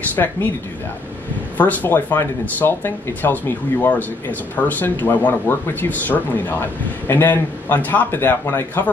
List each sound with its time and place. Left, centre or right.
0.1 s speech: left
1.6 s speech: left